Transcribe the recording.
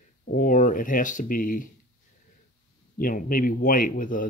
Or it has to be, you know, maybe white with a